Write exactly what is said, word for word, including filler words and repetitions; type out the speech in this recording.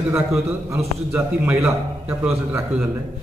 राखीव होतं, अनुसूचित जाती महिला या प्रवर्गासाठी राखीव झालेलं आहे.